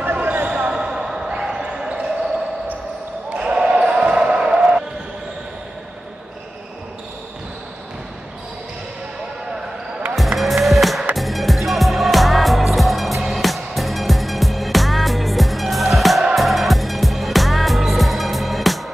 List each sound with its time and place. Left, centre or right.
0.0 s basketball bounce: right
0.5 s basketball bounce: centre
3.3 s basketball bounce: centre
10.1 s cattle: centre
11.1 s music: centre